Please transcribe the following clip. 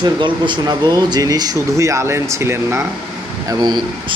গল্প শোনাবো যিনি শুধুই আলেম ছিলেন না এবং।